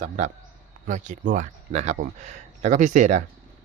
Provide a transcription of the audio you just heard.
สำหรับ หน่วยกิตเมื่อวานนะครับผมแล้วก็พิเศษอ่ะ